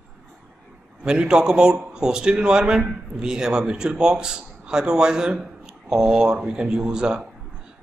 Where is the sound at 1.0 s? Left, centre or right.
Centre.